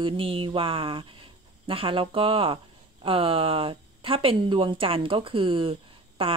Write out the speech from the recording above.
นีวา นะคะแล้วก็ ถ้าเป็นดวงจันทร์ก็คือตา